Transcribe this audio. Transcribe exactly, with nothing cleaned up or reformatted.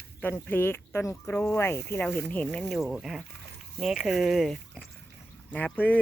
ต้นพริกต้นกล้วยที่เราเห็นเห็นกันอยู่นะคะ นี่คือ นะพืช